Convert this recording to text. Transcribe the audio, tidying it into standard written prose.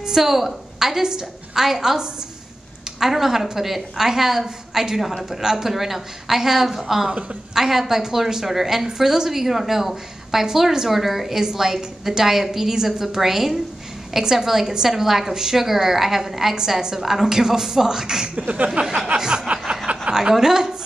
So I don't know how to put it. I do know how to put it. I'll put it right now. I have bipolar disorder. And for those of you who don't know, bipolar disorder is like the diabetes of the brain, except for like instead of a lack of sugar, I have an excess of I don't give a fuck. I go nuts.